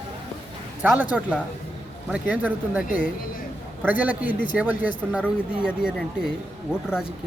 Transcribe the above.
చాలా చోట్ల మనకేం జరుగుతుందంటే ప్రజలకి ఇన్ని సేవలు చేస్తున్నారు, ఇది అది అని అంటే ఓటు రాజకీయం.